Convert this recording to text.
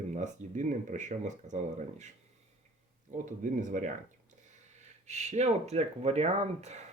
Нас єдиним, про що ми сказали раніше. От один із варіантів. Ще от як варіант.